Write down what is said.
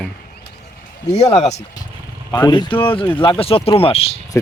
দিয়ে লাগাছি। পানি তো লাগবে চৈত্র মাস।